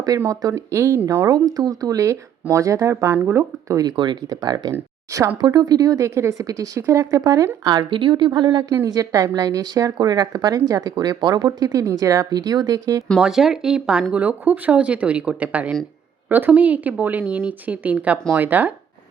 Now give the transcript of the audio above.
এর মতন এই নরম তুলতুলে মজাদার বানগুলো তৈরি করে নিতে পারবেন। সম্পূর্ণ ভিডিও দেখে রেসিপিটি শিখে রাখতে পারেন, আর ভিডিওটি ভালো লাগলে নিজের টাইমলাইনে শেয়ার করে রাখতে পারেন, যাতে করে পরবর্তীতে নিজেরা ভিডিও দেখে মজার এই বানগুলো খুব সহজে তৈরি করতে পারেন। প্রথমেই একটি বোলে নিয়ে নিচ্ছি 3 কাপ ময়দা।